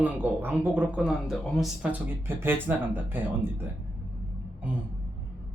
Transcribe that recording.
거 왕복으로 끊었는데 어머 씨발 저기 배 지나간다 배 언니들. 어머.